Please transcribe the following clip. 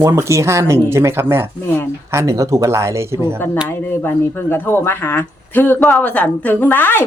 งวดเมื่อกี้51ใช่ไหมครับแม่ แม่น 51ก็ถูกกันหลายเลยใช่ไหมครับ ถูกกันหลายเลยบัดนี้เพิ่นก็โทรมาหาถืกบ่ว่าซั่นถึงได้